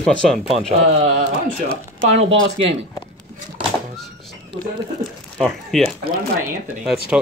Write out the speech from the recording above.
My son, Pawn Shop. Pawn Shop. Final Boss Gaming. Oh, yeah. Run by Anthony. That's